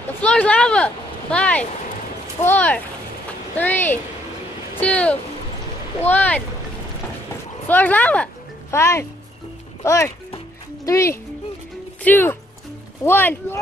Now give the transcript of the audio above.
The floor's lava. 5, 4, 3, 2, 1. Floor's lava. 5, 4, 3, 2, 1.